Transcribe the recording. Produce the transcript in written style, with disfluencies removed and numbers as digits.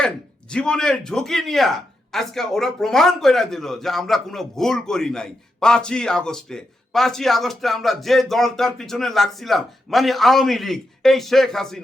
জীবনের ঝুঁকি নিয়ে আজকে ওরা প্রমাণ করে দিল যে আমরা কোনো ভুল করি নাই। 5ই আগস্টে আমরা যে দলটার পিছনে লাগছিলাম, মানে আওয়ামী লীগ, এই শেখ হাসিনা।